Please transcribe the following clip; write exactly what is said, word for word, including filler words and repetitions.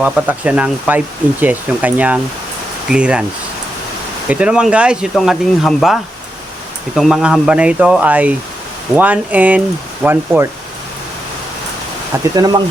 Papatak siya ng five inches yung kanyang clearance. Ito naman guys, itong ating hamba. Itong mga hamba na ito ay one and one fourth. At ito namang